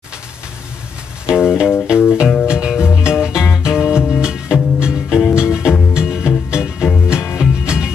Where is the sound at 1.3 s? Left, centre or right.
Centre.